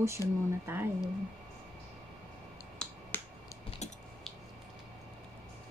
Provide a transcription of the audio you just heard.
Lotion muna tayo.